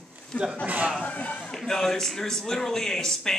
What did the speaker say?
No, there's literally a span.